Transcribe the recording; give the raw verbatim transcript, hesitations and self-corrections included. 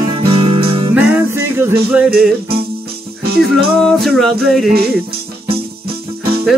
Man's ego's inflated, his laws are outdated.